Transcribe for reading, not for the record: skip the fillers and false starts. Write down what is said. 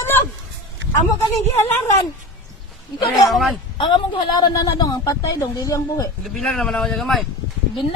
Amo kaming gihalaran. Ikaw dong, ang among gihalaran na dong, ang patay dong, dili ang buhi. Bilang naman ako niya gamay.